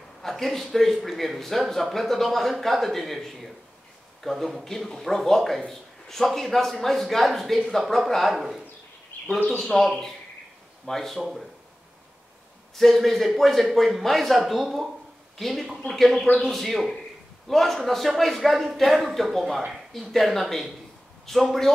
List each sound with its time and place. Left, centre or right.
0.2 s speech: centre
9.1 s bird: left
9.6 s speech: centre
12.7 s speech: centre